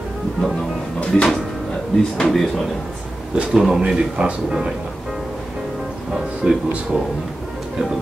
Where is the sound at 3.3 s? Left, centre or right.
Centre.